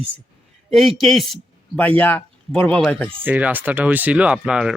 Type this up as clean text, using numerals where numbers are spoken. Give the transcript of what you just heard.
এই কেস বাইয়া বড় বাবাই পাইছে। এই রাস্তাটা হয়েছিল আপনার।